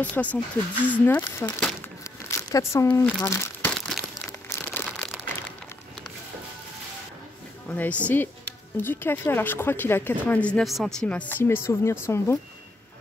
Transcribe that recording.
79, 400 grammes. On a ici du café. Alors je crois qu'il a 99 centimes, hein, si mes souvenirs sont bons.